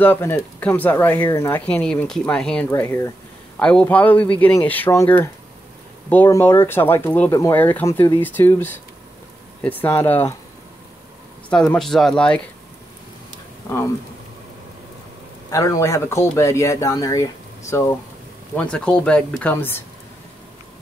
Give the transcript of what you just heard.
Up and it comes out right here, and I can't even keep my hand right here. I will probably be getting a stronger blower motor because I like a little bit more air to come through these tubes. It's not as much as I'd like. I don't really have a coal bed yet down there, so once a coal bed becomes